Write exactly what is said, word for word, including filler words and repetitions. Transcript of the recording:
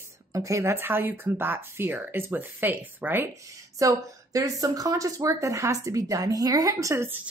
Okay, that's how you combat fear, is with faith, right? So there's some conscious work that has to be done here to,